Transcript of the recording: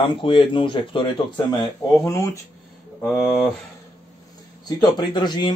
Jamku jednu, že v ktorej to chceme ohnúť. Si to pridržím.